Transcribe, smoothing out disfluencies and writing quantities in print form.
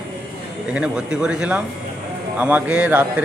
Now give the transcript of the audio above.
এখানে ভর্তি করেছিলাম। আমাকে রাত্রে।